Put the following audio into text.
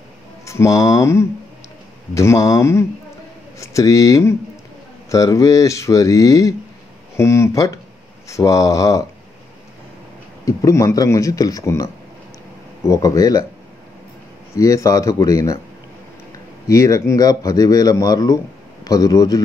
స్మాం ధ్మాం స్త్రీం సర్వేశ్వరీ హుం ఫట్ స్వాహ. ఇప్పుడు మంత్రం గురించి తెలుసుకుందాం. ఒకవేళ ఏ సాధకుడైనా ఈ రకంగా 10,000 మార్లు 10 రోజుల్లో.